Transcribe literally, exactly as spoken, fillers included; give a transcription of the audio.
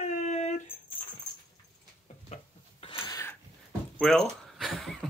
Well.